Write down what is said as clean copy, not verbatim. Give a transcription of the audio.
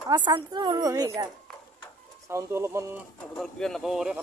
আমাৰ চাউণ্ডটো মৰুভূমি গান। চাউণ্ডটো অলপমান আপোনাৰ ক্লিয়াৰ নাপাব পাৰে।